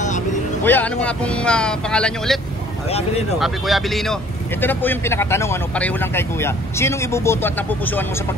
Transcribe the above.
Kuya, ano nga pong pangalan niyo ulit? Kuya Avelino. Sabi Kuya Avelino. Ito na po yung pinakatanong, ano, pareho lang kay Kuya. Sinong ibuboto at napupusuan mo sa